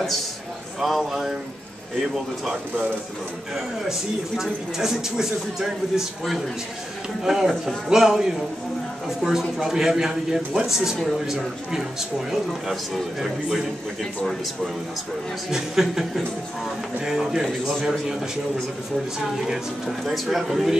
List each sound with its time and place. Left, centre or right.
0.7 s speech: centre
4.4 s speech: centre
11.0 s speech: centre
11.2 s speech: centre
15.5 s speech: centre
19.1 s speech: centre